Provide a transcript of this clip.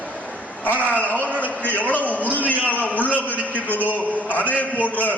ஆனால் அவர்களுக்கு எவ்வளவு உறுதியான உள்ளம் இருக்கின்றதோ அதே போன்ற.